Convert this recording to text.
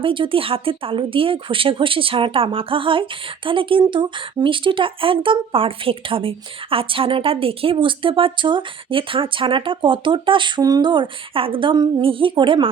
যদি হাতে তালু দিয়ে ঘষে ঘষে ছানাটা মাখা হয় তাহলে কিন্তু মিষ্টিটা একদম পারফেক্ট হবে। আর ছানাটা দেখে বুঝতে পারছো যে ছানাটা কতটা সুন্দর একদম মিহি করে।